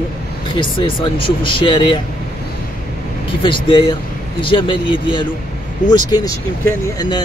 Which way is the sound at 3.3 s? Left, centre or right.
Left.